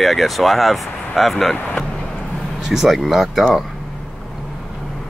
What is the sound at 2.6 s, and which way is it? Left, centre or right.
Speech, centre.